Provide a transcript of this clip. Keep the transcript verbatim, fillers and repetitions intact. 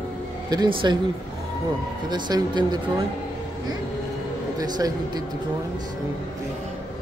They didn't say who. Well, did they say who did the drawing? Hmm? Did they say who did the drawings? And the